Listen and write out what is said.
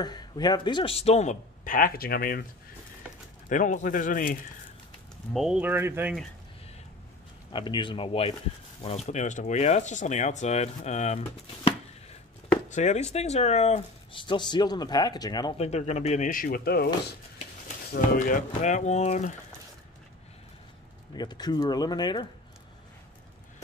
We have, these are still in the packaging. I mean, they don't look like there's any mold or anything. I've been using my wipe when I was putting the other stuff away. Yeah, that's just on the outside. So yeah, these things are still sealed in the packaging. I don't think they're going to be an issue with those. So we got that one. We got the Cougar Eliminator.